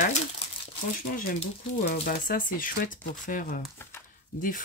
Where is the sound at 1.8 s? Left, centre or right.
Left.